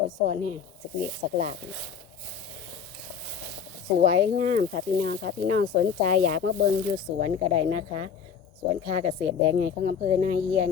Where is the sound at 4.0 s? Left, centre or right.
Right.